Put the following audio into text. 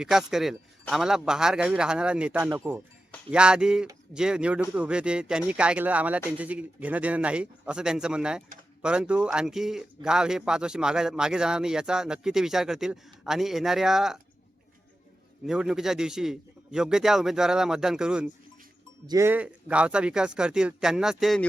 विकास करेल. आम्हाला बाहेरगावी राहणारा नेता नको. याआधी जे निवडणुकीत उभे होते त्यांनी काय केलं आम्हाला त्यांच्याशी घेणं देणं नाही, असं त्यांचं म्हणणं आहे. परंतु आणखी गाव हे 5 वर्ष मागे मागे जाणार नाही याचा नक्की ते विचार करतील आणि येणाऱ्या निवडणुकीच्या दिवशी योग्य त्या उमेदवाराला मतदान करून जे गावचा विकास करतील त्यांनाच ते.